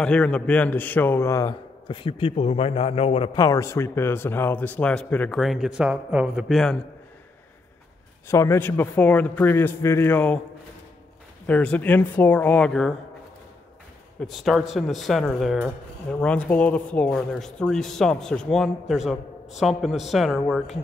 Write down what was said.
Out here in the bin to show the few people who might not know what a PowerSweep is and how this last bit of grain gets out of the bin. So I mentioned before in the previous video, there's an in-floor auger. It starts in the center there. It runs below the floor, and there's three sumps. There's a sump in the center where it can